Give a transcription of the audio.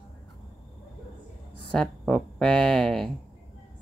សត្វពពែ។